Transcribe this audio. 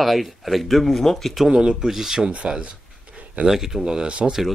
Pareil, avec deux mouvements qui tournent en opposition de phase. Il y en a un qui tourne dans un sens et l'autre.